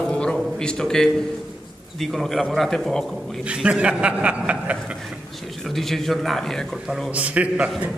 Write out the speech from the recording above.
Lavoro, visto che dicono che lavorate poco, quindi lo dice i giornali, è colpa loro. Sì.